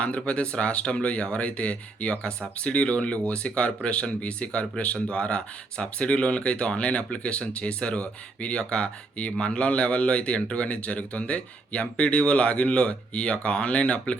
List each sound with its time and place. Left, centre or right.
0.0 s speech: left